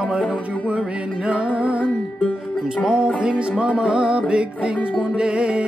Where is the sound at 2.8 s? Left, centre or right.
Right.